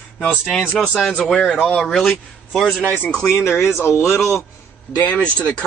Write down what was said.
No stains, no signs of wear at all, really. Floors are nice and clean. There is a little damage to the